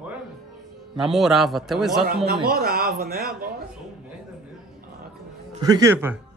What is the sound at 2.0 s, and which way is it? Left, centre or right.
A man's voice, right.